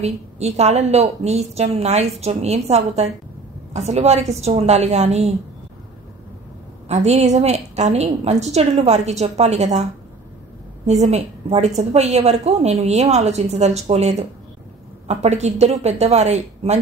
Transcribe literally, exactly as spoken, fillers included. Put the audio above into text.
ఈ కాలంలో నీ ఇష్టం నా ఇష్టం ఏం సాగుతాయి? అసలు వారికి ఇష్టం ఉండాలి కానీ. అది నిజమే, కానీ మంచి చెడులు వారికి చెప్పాలి కదా. నిజమే, వాడి చదువు అయ్యే వరకు నేను ఏం ఆలోచించదలుచుకోలేదు. అప్పటికి ఇద్దరూ పెద్దవారై మంచి.